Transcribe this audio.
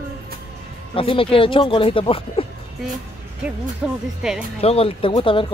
Así me quiere Chongo, le dijiste por. Sí, qué gusto de ustedes. Chongo, ¿te gusta ver